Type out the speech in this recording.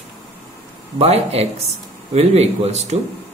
by x will be equals to